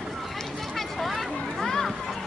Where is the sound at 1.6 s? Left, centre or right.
Centre.